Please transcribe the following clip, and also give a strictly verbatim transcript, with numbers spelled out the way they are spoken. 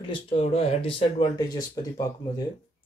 லிஸ்ட்டோட disadvantages பற்றி பார்க்கும்போது.